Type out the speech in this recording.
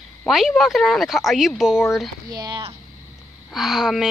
Why are you walking around the car? Are you bored? Yeah. Oh, man.